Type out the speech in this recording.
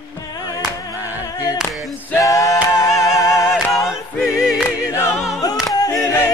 Set on freedom. It